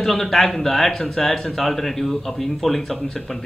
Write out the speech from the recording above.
இதில் வந்து டேக் இந்த AdSense alternative அப்படி இன்ஃபோ லிங்க்ஸ் அப்படின்னு செட் பண்ணுறீங்க.